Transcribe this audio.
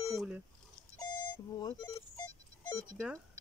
Пули. Вот. У тебя?